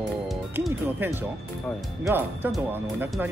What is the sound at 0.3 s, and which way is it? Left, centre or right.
Music, centre.